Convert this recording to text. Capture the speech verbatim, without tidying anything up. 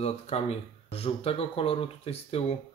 Dodatkami żółtego koloru tutaj z tyłu.